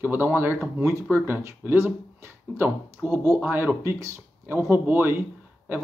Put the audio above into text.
Que eu vou dar um alerta muito importante, beleza? Então, o robô Aeropix é um robô aí,